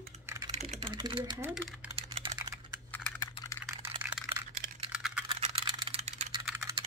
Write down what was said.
Get the back of your head.